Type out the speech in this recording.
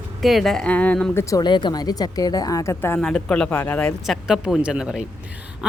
ചക്കയുടെ നമുക്ക് ചുളയൊക്കെ മാറ്റി ചക്കയുടെ അകത്ത് ആ നടുക്കുള്ള ഭാഗം, അതായത് ചക്കപ്പൂഞ്ചെന്ന് പറയും.